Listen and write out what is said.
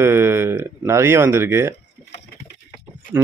நிறைய வந்திருக்கு.